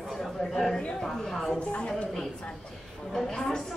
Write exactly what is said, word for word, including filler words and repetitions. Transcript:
The river Wachau. The castle.